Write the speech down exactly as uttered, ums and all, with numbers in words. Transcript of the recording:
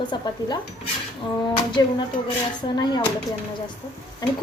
चपातीला, जेवणात वगैरे असं नाही आवडत यांना जास्त. आणि.